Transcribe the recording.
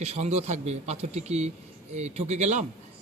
সন্দেহ থাকবে পাথরটি কি ঠকে গেলাম।